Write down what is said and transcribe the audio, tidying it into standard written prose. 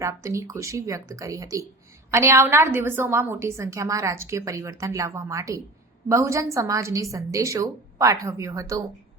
પ્રાપ્તની ખુશી વ્યક્ત કરી હતી અને આવનાર દિવસોમાં મોટી સંખ્યામાં રાજકીય પરિવર્તન લાવવા માટે બહુજન સમાજને સંદેશો પાઠવ્યો હતો.